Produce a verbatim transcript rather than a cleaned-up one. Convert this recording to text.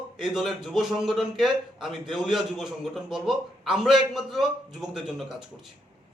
এই দলের যুব সংগঠনকে আমি দেউলিয়া যুব সংগঠন বলবো। আমরা একমাত্র যুবকদের জন্য কাজ করছি।